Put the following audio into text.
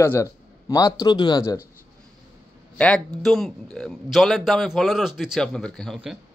2000, মাত্র 2000, একদম জলের দামে ফলের রস দিচ্ছি আপনাদেরকে। ওকে।